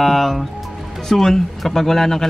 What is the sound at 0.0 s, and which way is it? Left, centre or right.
A man's voice, centre.